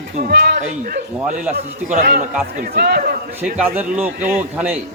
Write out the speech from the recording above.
কিন্তু এই মহালীলা সৃষ্টি করার জন্য কাজ করেছে। সেই কাজের লোকও এখানে।